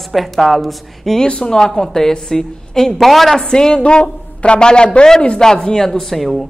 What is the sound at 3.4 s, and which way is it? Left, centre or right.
A man's voice, centre.